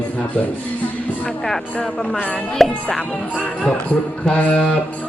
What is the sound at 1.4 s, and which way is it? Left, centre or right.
Speech, centre.